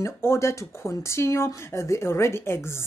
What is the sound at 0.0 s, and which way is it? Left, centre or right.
Speech, left.